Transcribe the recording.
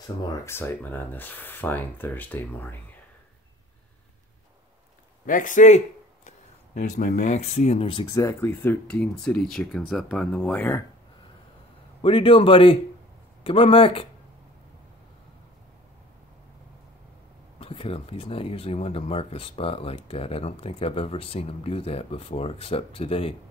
Some more excitement on this fine Thursday morning. Maxie! There's my Maxie, and there's exactly 13 city chickens up on the wire. What are you doing, buddy? Come on, Mac. Look at him. He's not usually one to mark a spot like that. I don't think I've ever seen him do that before, except today.